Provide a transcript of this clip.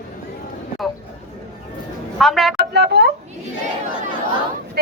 আমরা বদলাবো।